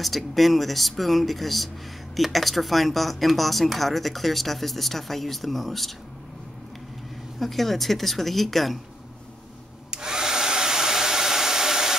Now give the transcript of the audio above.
Plastic bin with a spoon because the extra fine embossing powder, the clear stuff, is the stuff I use the most. Okay, let's hit this with a heat gun.